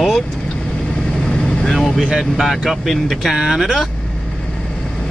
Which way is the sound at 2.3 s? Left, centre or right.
Centre.